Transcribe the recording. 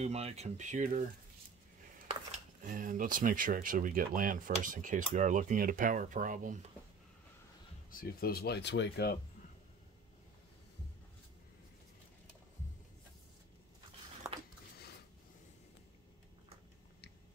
My computer, and let's make sure actually we get LAN first in case we are looking at a power problem. See if those lights wake up.